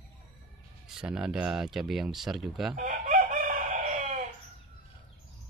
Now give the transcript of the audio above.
Di sana ada cabai yang besar juga.